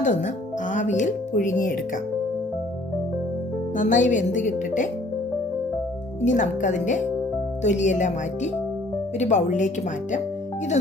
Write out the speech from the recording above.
അതൊന്ന് ആവിയിൽ പുഴുങ്ങിയെടുക്കാം. നന്നായി വെന്ത് കിട്ടട്ടെ. ഇനി നമുക്കതിന്റെ തൊലിയെല്ലാം മാറ്റി ഒരു ബൗളിലേക്ക് മാറ്റാം. ഇതൊന്ന്.